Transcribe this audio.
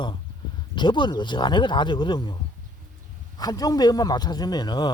접은 어지간하게 다 되거든요. 한쪽 면만 맞춰주면은.